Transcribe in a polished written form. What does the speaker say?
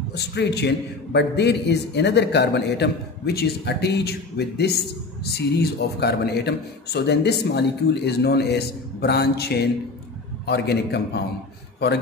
Straight chain, but there is another carbon atom which is attached with this series of carbon atom. So then this molecule is known as branch chain organic compound. For